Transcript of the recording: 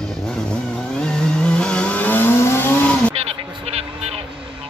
La apertura número 1.